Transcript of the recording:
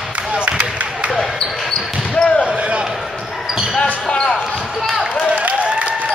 Nice pass.